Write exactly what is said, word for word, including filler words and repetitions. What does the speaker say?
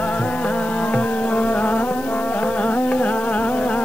(no speech)